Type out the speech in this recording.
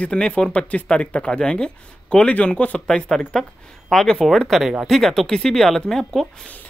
जितने फॉर्म 25 तारीख तक आ जाएंगे, कॉलेज उनको 27 तारीख तक आगे फॉरवर्ड करेगा, ठीक है। तो किसी भी हालत में आपको